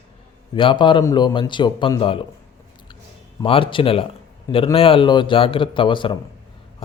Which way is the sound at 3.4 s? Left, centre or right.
Left.